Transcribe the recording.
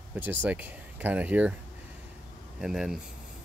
But just like kind of here, and then.